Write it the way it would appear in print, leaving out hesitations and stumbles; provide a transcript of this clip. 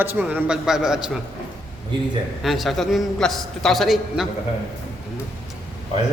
Batch mo? Anong batch mo? Magiging sir. Ayan, shoutout mo yung class 2008, no? Okay.